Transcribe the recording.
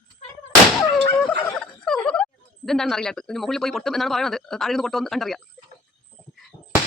ഇതെന്താണെന്ന് അറിയില്ല. ഇതിന് മുകളിൽ പോയി പൊട്ടും എന്നാണ് പറയുന്നത്. താഴെ നിന്ന് പൊട്ടുമെന്ന് കണ്ടറിയാം.